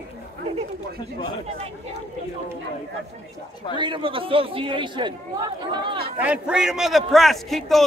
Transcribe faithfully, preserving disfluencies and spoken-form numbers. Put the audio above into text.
Freedom of association and freedom of the press. Keep those.